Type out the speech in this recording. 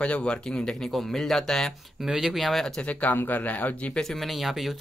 जो वर्किंग देखने को मिल जाता है। म्यूजिक भी यहाँ पे अच्छे से काम कर रहा है और जीपीएस भी मैंने यहाँ पे यूज।